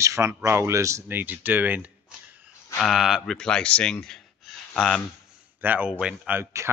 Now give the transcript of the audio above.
Front rollers that needed doing, replacing. That all went okay.